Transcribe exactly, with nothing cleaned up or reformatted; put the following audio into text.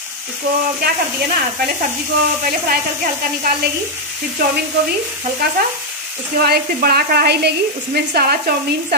इसको क्या कर दिया ना, पहले सब्जी को पहले फ्राई करके हल्का निकाल लेगी, फिर चाउमीन को भी हल्का सा, उसके बाद एक फिर बड़ा कढ़ाई लेगी, उसमें सारा चाउमीन।